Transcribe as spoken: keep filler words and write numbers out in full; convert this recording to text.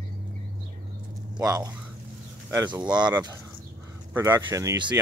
Wow, that is a lot of production. You see